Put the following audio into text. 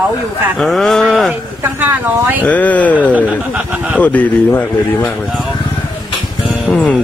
อยู่ค่ะ ตั้ง500 เออ โอ้ดีดีมากเลยดีมากเลย